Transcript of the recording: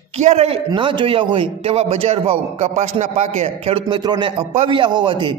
ક્યારેય ન જોયા હોય તેવા બજાર ભાવ કપાસના પાકે ખેડૂત મિત્રોને અપાવ્યા હોવાથી.